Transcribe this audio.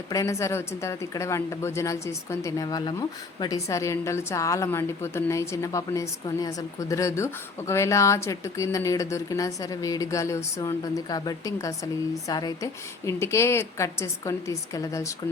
ఎప్పుడైనా సరే వచ్చిన తర్వాత ఇక్కడే వంట భోజనాలు చేసుకొని తినేవాళ్ళము. బట్ ఈసారి ఎండలు చాలా మండిపోతున్నాయి. చిన్న పాపను వేసుకొని అసలు కుదరదు. ఒకవేళ ఆ చెట్టు కింద నీడ దొరికినా సరే వేడి గాలి వస్తూ ఉంటుంది కాబట్టి ఇంకా అసలు ఈసారి అయితే ఇంటికే కట్ చేసుకొని తీసుకెళ్ళదలుచుకున్నాను.